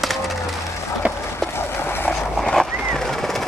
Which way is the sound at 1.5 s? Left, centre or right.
Left.